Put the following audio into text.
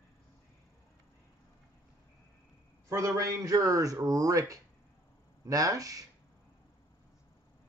For the Rangers, Rick Nash.